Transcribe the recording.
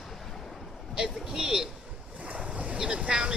As a kid in a town.